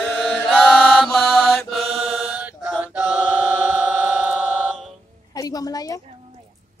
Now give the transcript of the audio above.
Selamat bertahta. Harimau Malaya.